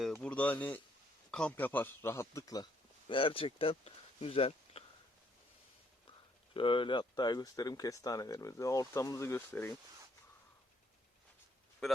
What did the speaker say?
Burada hani kamp yapar rahatlıkla. Gerçekten güzel. Şöyle hatta göstereyim kestanelerimizi. Ortamımızı göstereyim.